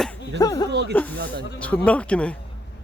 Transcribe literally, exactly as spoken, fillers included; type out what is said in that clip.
이래서 후보하기 중요하다니까. 존나 웃기네.